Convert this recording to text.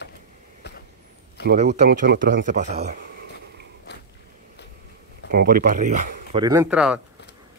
No le gusta mucho a nuestros antepasados. Como por ir para arriba. Por ir la entrada.